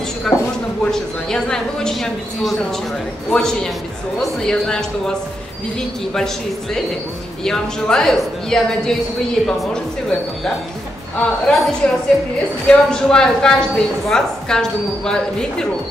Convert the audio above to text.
Еще как можно больше знаний. Я знаю, вы очень амбициозный человек, очень амбициозный. Я знаю, что у вас великие и большие цели. И я вам желаю, и я надеюсь, вы ей поможете в этом, да? Рада еще раз всех приветствовать. Я вам желаю, каждый из вас, каждому лидеру.